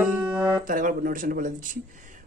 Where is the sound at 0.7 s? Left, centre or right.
Right.